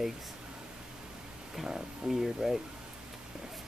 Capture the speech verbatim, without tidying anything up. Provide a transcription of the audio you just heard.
Eggs. Kind of weird, right?